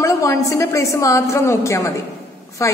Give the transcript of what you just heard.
നമ്മൾ വൺസിന്റെ പ്ലേസ് മാത്രം നോക്കിയാൽ മതി.